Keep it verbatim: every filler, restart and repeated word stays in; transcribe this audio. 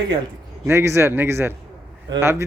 Geldik. Ne güzel, ne güzel. Evet. Abi.